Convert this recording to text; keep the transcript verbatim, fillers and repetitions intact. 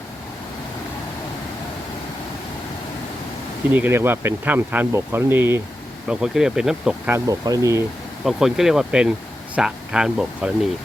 ที่นี่ก็เรียกว่าเป็นถ้ำทานบกธรณี บางคนก็เรียกเป็นน้ำตกทานบกธรณี บางคนก็เรียกว่าเป็นสระทานบกธรณี